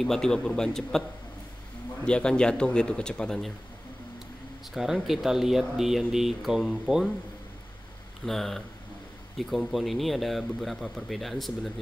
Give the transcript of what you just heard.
Tiba-tiba perubahan cepat, dia akan jatuh gitu kecepatannya. Sekarang kita lihat di yang di compound. Nah, di compound ini ada beberapa perbedaan sebenarnya.